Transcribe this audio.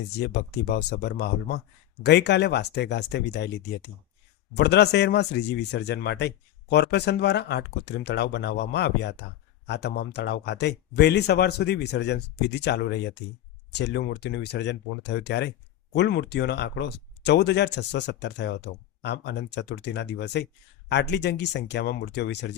ગણેશજીએ ભક્તિભાવ સભર માહોલમાં ગઈકાલે વાસ્તે ગાસ્તે વિદાય લીધી હતી. વડોદરા શહેરમાં શ્રીજી વિસર્જન માટે કોર્પોરેશન દ્વારા 8 કૃત્રિમ તળાવ બનાવવામાં આવ્યા હતા. આ તમામ તળાવ ખાતે વહેલી સવાર સુધી વિસર્જન વિધિ ચાલુ રહી હતી. છેલ્લું મૂર્તિનું વિસર્જન પૂર્ણ થયું ત્યારે કુલ મૂર્તિઓનો આંકડો 14,617 થયો હતો. આમ અનંત ચતુર્થીના દિવસે આટલી જંગી સંખ્યામાં મૂર્તિઓ વિસર્જિત.